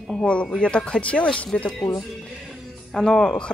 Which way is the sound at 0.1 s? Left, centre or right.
Centre.